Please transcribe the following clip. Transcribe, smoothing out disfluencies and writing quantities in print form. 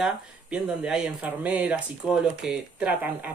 Bien, donde hay enfermeras, psicólogos que tratan a